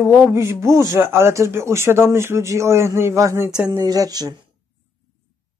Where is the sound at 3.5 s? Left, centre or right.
Centre.